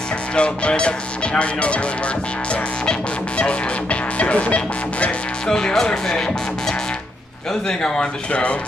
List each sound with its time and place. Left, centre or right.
0.4 s music: left
5.5 s speech: centre
7.6 s music: left